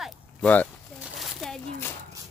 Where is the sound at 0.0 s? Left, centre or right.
Centre.